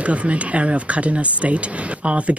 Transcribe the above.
Government area of Kaduna State are the